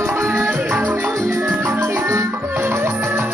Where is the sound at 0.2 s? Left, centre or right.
Right.